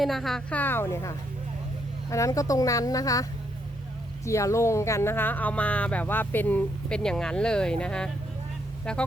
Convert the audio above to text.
นี่นะคะข้าวเนี่ยค่ะ อันนั้นก็ตรงนั้นนะคะ เกี่ยลงกันนะคะ เอามาแบบว่าเป็นอย่างนั้นเลยนะคะ แล้วเขา